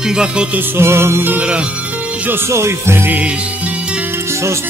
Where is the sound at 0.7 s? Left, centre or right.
Right.